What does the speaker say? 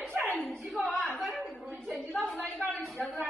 钱一个啊，咱50钱你到屋那一搞的鞋子。